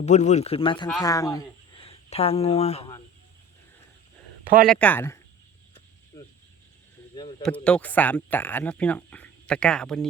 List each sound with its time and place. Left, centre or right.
0.0 s speech: left
0.9 s speech: centre
4.7 s speech: centre
7.4 s speech: centre